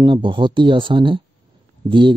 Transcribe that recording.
बहुत ही आसान है। दिए।